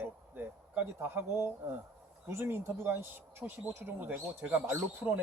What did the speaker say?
네. 까지 다 하고 교수님 인터뷰가 한 10초, 15초 정도 되고 제가 말로 풀어내.